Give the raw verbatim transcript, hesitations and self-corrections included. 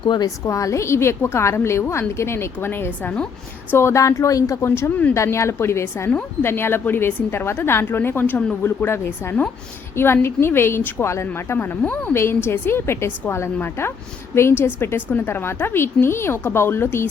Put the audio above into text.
ఎక్కువ వేసుకోవాలి. ఇవి ఎక్కువ కారం లేవు, అందుకే నేను ఎక్కువనే వేసాను. సో దాంట్లో ఇంకా కొంచెం ధనియాల పొడి వేసాను. ధనియాల పొడి వేసిన తర్వాత దాంట్లోనే కొంచెం నువ్వులు కూడా వేసాను. ఇవన్నిటిని వేయించుకోవాలన్నమాట. మనము వేయించేసి పెట్టేసుకోవాలన్నమాట. వేయించేసి పెట్టేసుకున్న తర్వాత వీటిని ఒక బౌల్లో తీసి.